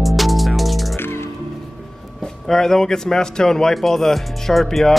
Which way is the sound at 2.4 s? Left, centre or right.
Centre.